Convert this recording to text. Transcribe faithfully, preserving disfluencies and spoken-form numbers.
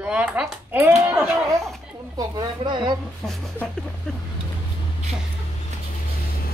ครับโอ้ คุณตบอะไรไม่ได้ครับ